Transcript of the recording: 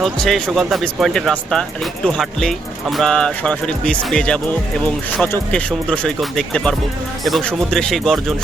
হচ্ছে সুগন্ধা বিচ পয়েন্টের রাস্তা, আর একটু হাঁটলেই আমরা সরাসরি বিচ পেয়ে যাব এবং সচক্ষে সমুদ্র সৈকত দেখতে পারবো এবং সমুদ্রের সেই গর্জন।